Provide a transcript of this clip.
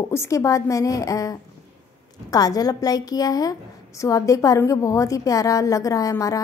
उसके बाद मैंने काजल अप्लाई किया है। सो आप देख पा रहे होंगे बहुत ही प्यारा लग रहा है हमारा।